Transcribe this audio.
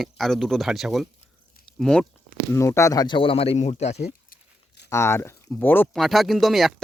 আরও দুটো ধাড় ছাগল, মোট 9টা ধাড় ছাগল আমার এই মুহূর্তে আছে। আর বড় পাঁঠা কিন্তু আমি একটা।